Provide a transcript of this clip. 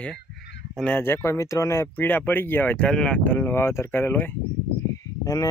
અને જે કોઈ મિત્રોને પીળા પડી ગયા હોય તલનું વાવેતર કરેલું હોય એને.